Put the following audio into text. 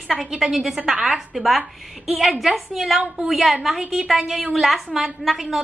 Nakikita nyo dyan sa taas, diba? I-adjust nyo lang po yan. Makikita nyo yung last month na.